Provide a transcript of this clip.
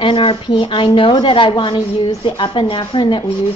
NRP, I know that I want to use the epinephrine that we use.